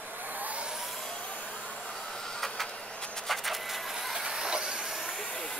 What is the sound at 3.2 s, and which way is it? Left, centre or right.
Printer, centre.